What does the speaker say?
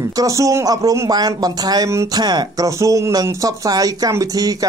ក្រសួងអប់រំបានបន្ថែមថា ក្រសួងនឹងផ្សព្វផ្សាយកម្មវិធី។